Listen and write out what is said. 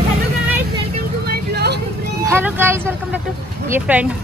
Hello guys, welcome to my blog. Hello guys, welcome back to ये friend.